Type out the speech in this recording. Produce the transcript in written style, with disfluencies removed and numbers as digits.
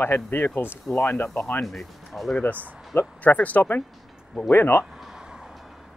I had vehicles lined up behind me. Oh, look at this. Look, traffic stopping, but we're not.